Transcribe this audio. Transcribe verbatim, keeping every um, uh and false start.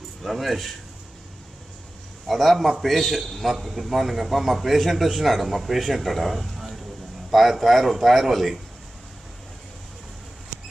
రమేష్, ఆడ మా పేషెంట్, మా గుడ్ మార్నింగ్ అబ్బా. మా పేషెంట్ వచ్చినాడు. మా పేషెంట్ ఆడ తయారు తయారు తయారు.